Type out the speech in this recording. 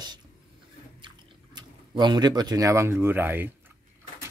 Wong urip aja nyawang dhuwur ae.